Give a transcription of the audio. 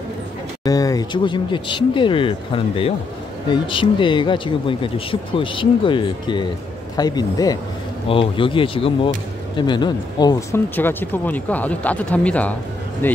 네, 이쪽은 지금 이제 침대를 파는데요. 네, 이 침대가 지금 보니까 이제 슈퍼 싱글 이렇게 타입인데, 여기에 지금 뭐 하면은, 손 제가 짚어보니까 아주 따뜻합니다. 네.